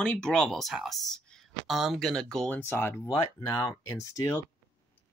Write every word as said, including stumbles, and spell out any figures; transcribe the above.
Bravo's house. I'm gonna go inside right now and steal.